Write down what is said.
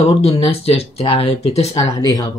برضو الناس بتسأل عليها.